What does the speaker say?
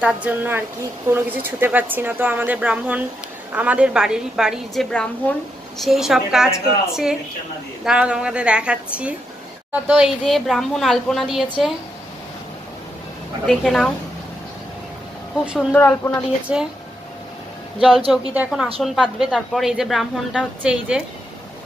তার জন্য আর কি কোনো কিছু ছুতে পাচ্ছি না। তো আমাদের ব্রাহ্মণ, আমাদের বাড়ির যে ব্রাহ্মণ সেই সব কাজ করছে। দাঁড়াও তোমাদের দেখাচ্ছি। তো এই যে ব্রাহ্মণ আলপনা দিয়েছে, দেখে নাও, খুব সুন্দর আলপনা দিয়েছে। জল চৌকিতে এখন আসন পাতবে, তারপর এই যে ব্রাহ্মণটা হচ্ছে এই যে।